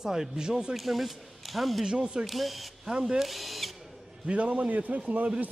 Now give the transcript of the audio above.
Sahip bijon sökmemiz, hem bijon sökme hem de vidalama niyetine kullanabilirsiniz.